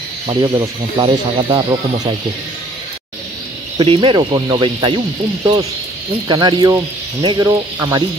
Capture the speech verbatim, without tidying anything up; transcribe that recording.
Varios de los ejemplares ágata rojo mosaico. Primero con noventa y un puntos, un canario negro, amarillo.